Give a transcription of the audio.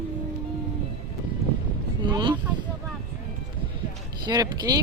Jakieś rybki.